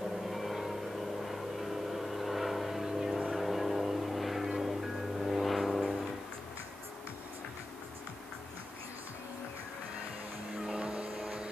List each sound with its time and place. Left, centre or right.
0.2 s music: centre
1.2 s vehicle: centre
3.3 s music: centre
10.6 s vehicle: centre